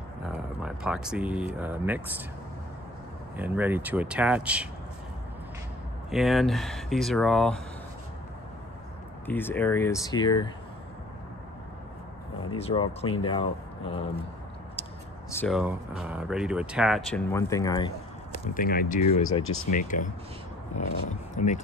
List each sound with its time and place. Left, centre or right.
0.3 s speech: centre
3.3 s speech: centre
6.0 s speech: centre
9.2 s speech: centre
12.5 s speech: centre
15.3 s speech: centre
18.5 s speech: left